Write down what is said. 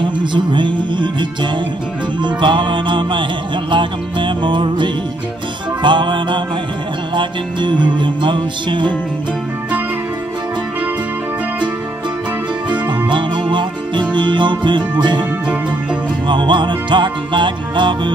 Comes the rain again, falling on my head like a memory, falling on my head like a new emotion. I wanna walk in the open wind, I wanna talk like lovers.